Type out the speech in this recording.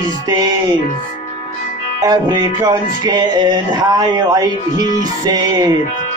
Days. Every cunt's getting high like he said.